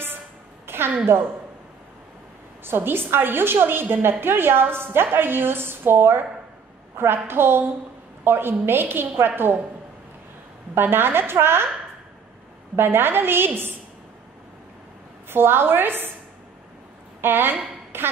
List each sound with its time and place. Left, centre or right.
0.7 s a sound: right
2.6 s a woman's voice: right
10.7 s a woman's voice: right
12.7 s a woman's voice: right
15.2 s a woman's voice: right
17.2 s a woman's voice: right